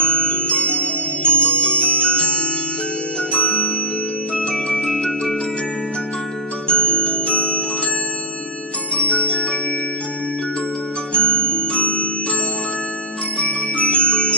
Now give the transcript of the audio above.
(no speech)